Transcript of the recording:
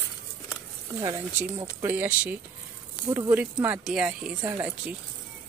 झाडांची मोकळी अशी भुरभुरीत माती आहे झाडाची.